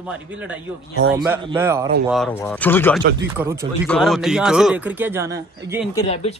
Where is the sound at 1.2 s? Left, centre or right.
Centre.